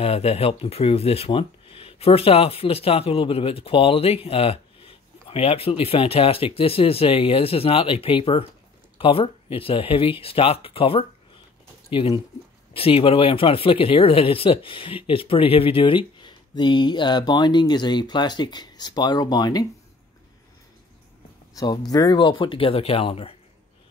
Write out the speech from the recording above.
That helped improve this one. First off, let's talk a little bit about the quality. I mean, absolutely fantastic. This is not a paper cover. It's a heavy stock cover. You can see by the way I'm trying to flick it here that it's pretty heavy duty. The binding is a plastic spiral binding. So very well put together calendar.